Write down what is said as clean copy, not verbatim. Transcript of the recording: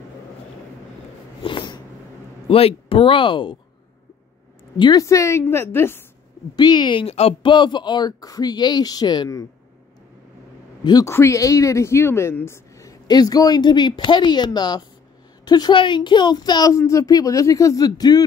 Like, bro, you're saying that this being above our creation, who created humans, is going to be petty enough to try and kill thousands of people just because the dude